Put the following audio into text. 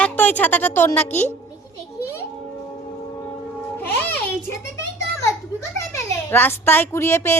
দেখ তো এই ছাতাটা তোর নাকি? দেখি দেখি। হ্যাঁ, এই ছাতাটাই তো আমার। তুমি কোথায় পেলে? রাস্তায় কুড়িয়ে পেয়ে।